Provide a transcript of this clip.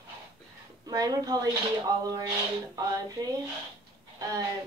Mine would probably be Oliver and Audrey.